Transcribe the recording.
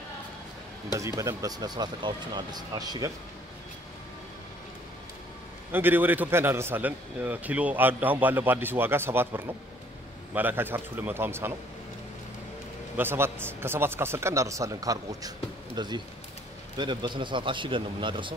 እንደዚህ በደንብ በስነ ስርዓት እቃዎችን አሽገን እንግዲህ ወደ ኢትዮጵያ እናደርሳለን። ኪሎ አሁን ባለው በአዲሱ ዋጋ 7 ብር ነው። መላኪያ ቻርጅ 250 ነው። ከ7 እስከ 10 ቀን እናደርሳለን። ካርጎዎች እንደዚህ በደንብ በስነ ስርዓት አሽገን ነው የምናደርሰው።